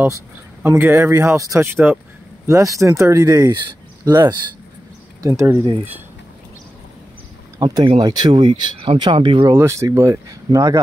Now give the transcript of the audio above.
I'm gonna get every house touched up less than 30 days. Less than 30 days. I'm thinking like 2 weeks. I'm trying to be realistic, but you know, I got